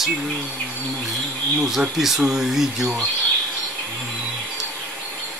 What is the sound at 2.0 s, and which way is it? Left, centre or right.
Speech, centre.